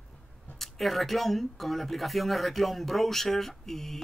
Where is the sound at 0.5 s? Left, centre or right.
Centre.